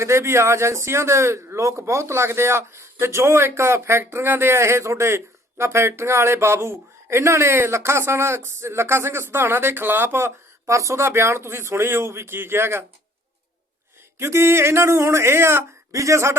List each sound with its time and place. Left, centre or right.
0.0 s a man's voice: right
14.2 s a man's voice: right